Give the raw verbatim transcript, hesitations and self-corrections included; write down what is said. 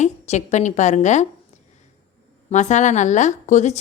Check பண்ணி பாருங்கள். மசாலா நல்லா கொதிச்சு.